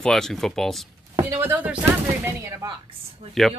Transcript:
Flashing footballs. You know what, though? There's not very many in a box. Like, Yep.